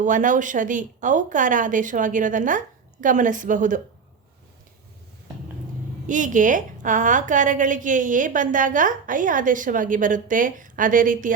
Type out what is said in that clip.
ವನೌಷಧಿ ಔಕಾರ ಆದೇಶವಾಗಿರೋದನ್ನು ಗಮನಿಸಬಹುದು. ಹೀಗೆ ಆ ಆಕಾರಗಳಿಗೆ ಎ ಬಂದಾಗ ಐ ಆದೇಶವಾಗಿ ಬರುತ್ತೆ. ಅದೇ ರೀತಿ.